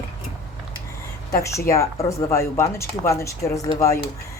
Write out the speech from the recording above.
Так що я розливаю баночки, в баночки розливаю.